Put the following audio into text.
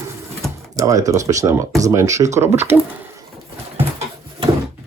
Давайте розпочнемо з меншої коробочки.